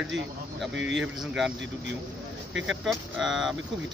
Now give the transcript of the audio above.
আমি rehabilitation grant যিটো দিওঁ, সেই ক্ষেত্ৰত আমি খুব।